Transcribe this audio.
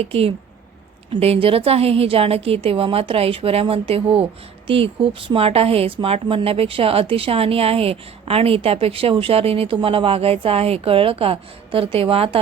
की डेंजरच आहे ही जानकी. तेव्हा मात्र ऐश्वर्या म्हणते, हो, ती खूप स्मार्ट आहे. स्मार्ट म्हणण्यापेक्षा अतिशहाणी आहे आणि त्यापेक्षा हुशारीने तुम्हाला वागायचं आहे, कळलं का? तर तेव्हा आता.